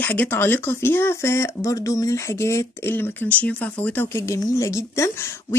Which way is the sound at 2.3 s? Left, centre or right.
Left.